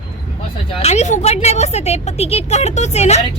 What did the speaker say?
आम्ही फुकट नाही बसत आहे, तिकीट काढतोच आहे ना.